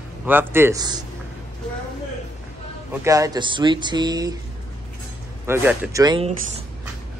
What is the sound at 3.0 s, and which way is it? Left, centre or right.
Speech, centre.